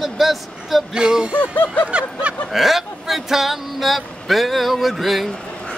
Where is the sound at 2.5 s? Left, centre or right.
Centre.